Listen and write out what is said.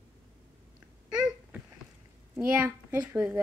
Yeah, it's pretty good.